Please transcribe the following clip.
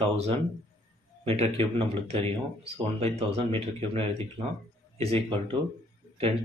1000 meter cube நம்மளுக்கு தெரியும். So 1 by 1000 metre க்யூப்னு எழுதிக்கலாம். Is equal to 10.